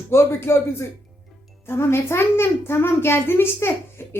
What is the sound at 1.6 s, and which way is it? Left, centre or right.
A child's voice, left.